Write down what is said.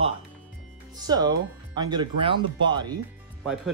So I'm gonna ground the body by putting